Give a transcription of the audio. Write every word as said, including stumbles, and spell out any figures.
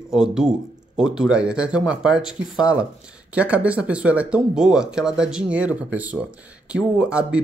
Odu Oturaireté tem uma parte que fala que a cabeça da pessoa ela é tão boa que ela dá dinheiro para a pessoa. Que o, a